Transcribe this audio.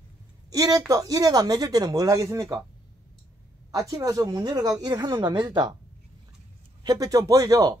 일액 안 맺을 때는 뭘 하겠습니까? 아침에 와서 문 열어가고 일액 한 놈도 안 맺었다. 햇빛 좀 보이죠?